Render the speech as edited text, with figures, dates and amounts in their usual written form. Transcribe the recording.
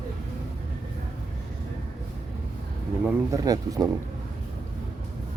Nie mam internetu znowu.